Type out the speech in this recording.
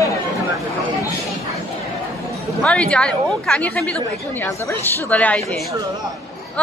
马瑞家，我看你很没得胃口的样子，不是吃的了已经。吃了。